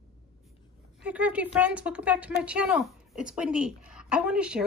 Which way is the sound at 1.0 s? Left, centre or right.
Centre.